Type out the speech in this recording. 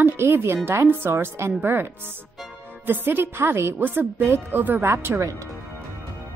Non-avian dinosaurs and birds. The Citipati was a big oviraptorid.